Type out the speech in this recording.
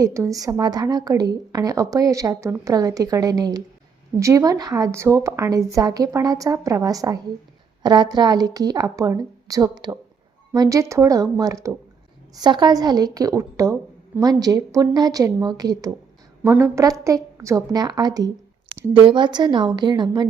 समाधानाकडे आणि अपयशातून प्रगतीकडे नेईल. जीवन हा झोप आणि जागेपणाचा प्रवास आहे. रात्र आली की आपण झोपतो, म्हणजे थोडं मरतो. सकाळ झाली की उठतो, म्हणजे पुन्हा जन्म घेतो. म्हणून प्रत्येक झोपण्याआधी देवाचं नाव घेणं म्हणजे.